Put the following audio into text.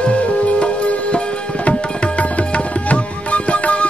(no speech)